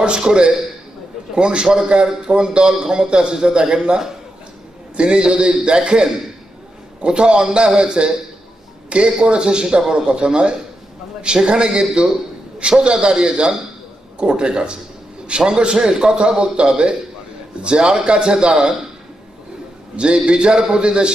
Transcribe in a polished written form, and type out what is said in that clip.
সাহস করে কোন সরকার কোন দল ক্ষমতা আছে সেটা দেখেন না। তিনি যদি দেখেন কোথাও অন্যায় হয়েছে, কে করেছে সেটা বড় কথা নয়, সেখানে কিন্তু সোজা দাঁড়িয়ে যান কোর্টের কাছে। সঙ্গে সঙ্গে কথা বলতে হবে, যার কাছে দাঁড়ান, যে বিচারপতিদের।